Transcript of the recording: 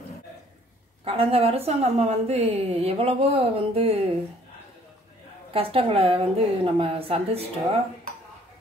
கடந்த வருஷம் நம்ம வந்து எவ்வளவோ வந்து கஷ்டங்களை வந்து நம்ம சந்திச்சிட்டோம்.